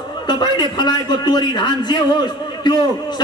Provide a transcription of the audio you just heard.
तपाईले फलाएको तोरी धान जे होस्, त्यो।